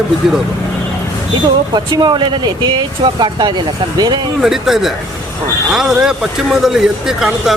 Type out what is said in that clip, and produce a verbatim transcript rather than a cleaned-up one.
ಬಿದ್ದಿರೋದು. ಇದು ಪಶ್ಚಿಮ ವಲಯದಲ್ಲಿ ಯಥೇಚ್ಛವಾಗಿ ಕಾಡ್ತಾ ಇದೆಯಲ್ಲ ಸರ್, ಬೇರೆ ನಡೀತಾ ಇದೆ. ಆದರೆ ಪಶ್ಚಿಮದಲ್ಲಿ ಎತ್ತಿ ಕಾಣ್ತಾ.